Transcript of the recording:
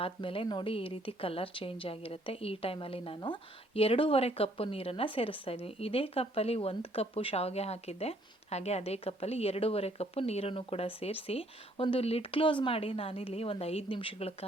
ಆದಮೇಲೆ ನೋಡಿ, ಈ ರೀತಿ ಕಲರ್ ಚೇಂಜ್ ಆಗಿರುತ್ತೆ. ಈ ಟೈಮಲ್ಲಿ ನಾನು 2.5 ಕಪ್ಪು ನೀರನ್ನು ಸೇರಿಸ್ತಾ ಇದ್ದೀನಿ. ಇದೇ ಕಪ್ಪಲ್ಲಿ 1 ಕಪ್ಪು ಶಾವಿಗೆ ಹಾಕಿದ್ದೆ, ಹಾಗೆ ಅದೇ ಕಪ್ಪಲ್ಲಿ 2.5 ಕಪ್ಪು ನೀರನ್ನು ಕೂಡ ಸೇರಿಸಿ ಒಂದು ಲಿಡ್ ಕ್ಲೋಸ್ ಮಾಡಿ ನಾನಿಲ್ಲಿ ಒಂದು 5 ನಿಮಿಷಗಳ ಕಾಲ.